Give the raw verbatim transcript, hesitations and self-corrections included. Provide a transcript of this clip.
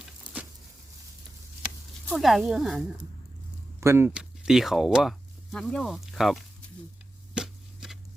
ผู้ใดอยู่หัน เพิ่นตีเขาวะ หำโย ครับ